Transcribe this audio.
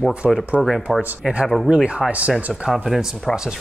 workflow to program parts and have a really high sense of confidence and process